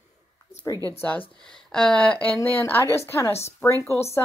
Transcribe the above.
It's pretty good size. And then I just kind of sprinkle some.